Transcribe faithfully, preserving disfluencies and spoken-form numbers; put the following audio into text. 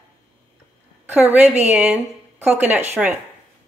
Caribbean coconut shrimp.